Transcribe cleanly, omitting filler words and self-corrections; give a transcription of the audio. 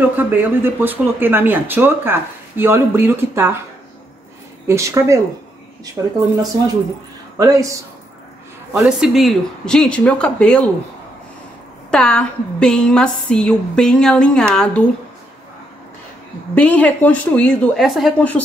Meu cabelo e depois coloquei na minha choca. E olha o brilho que tá este cabelo. Espero que a iluminação ajude. Olha isso. Olha esse brilho. Gente, meu cabelo tá bem macio, bem alinhado, bem reconstruído. Essa reconstrução